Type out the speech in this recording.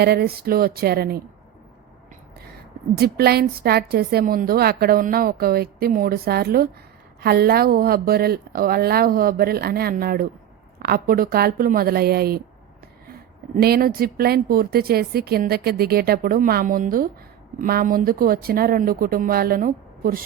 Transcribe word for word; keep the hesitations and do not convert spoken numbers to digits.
టెర్రరిస్టులు వచ్చారని. Zip line start చేసే ముందు అక్కడ ఉన్న ఒక వ్యక్తి మూడుసార్లు అల్లాహు అక్బర్, అల్లాహు అక్బర్ అని అన్నాడు. అప్పుడు కాల్పులు మొదలయ్యాయి. నేను జిప్ లైన్ పూర్తి చేసి కిందకి దిగేటప్పుడు మా ముందు మా ముందుకు వచ్చిన రెండు కుటుంబాలను పురుష.